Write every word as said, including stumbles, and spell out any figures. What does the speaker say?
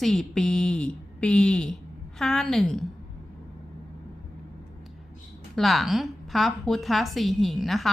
สี่ปี ปี ห้าหนึ่ง หลังพระพุทธสีหิงค์นะคะ